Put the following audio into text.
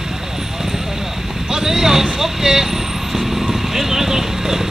まだいいよ、オッケー。